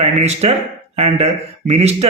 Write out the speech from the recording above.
Prime Minister and Minister.